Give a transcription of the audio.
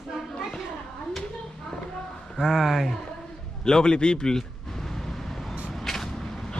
Hi. Lovely people.